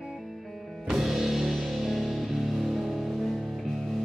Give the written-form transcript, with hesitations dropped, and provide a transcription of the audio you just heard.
(no speech)